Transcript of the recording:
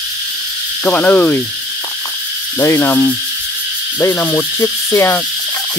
Các bạn ơi, đây là một chiếc xe.